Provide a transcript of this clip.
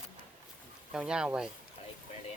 ยาวๆไว้